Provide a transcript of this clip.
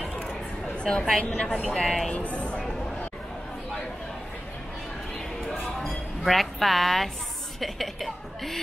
So, kain muna kami, guys. Breakfast.